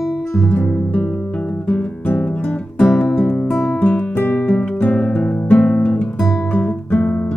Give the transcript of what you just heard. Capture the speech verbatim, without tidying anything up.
(no speech)